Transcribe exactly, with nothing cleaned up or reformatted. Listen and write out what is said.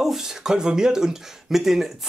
Konfirmiert und mit den